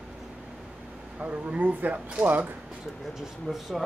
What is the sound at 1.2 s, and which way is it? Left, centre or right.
Speech, right.